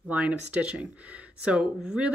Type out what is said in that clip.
line of stitching. So really